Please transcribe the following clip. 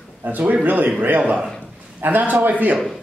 And so we really railed on it. And that's how I feel.